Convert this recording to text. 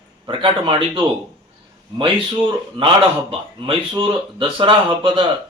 ಪ್ರಕಟ ಮಾಡಿದ್ದು ಮೈಸೂರು ನಾಡ ಹಬ್ಬ, ಮೈಸೂರು ದಸರಾ ಹಬ್ಬದ.